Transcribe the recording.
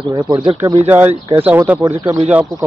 Project का visa कैसा होता है, प्रोजेक्ट का वीज़ा आपको।